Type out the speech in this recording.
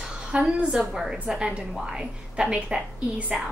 Tons of words that end in Y that make that E sound.